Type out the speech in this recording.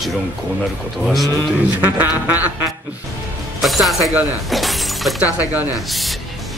Pecah segelnya. Pecah segelnya.